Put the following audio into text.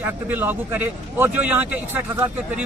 Act भी लागू करे और जो यहाँ के 61,000 के करीब।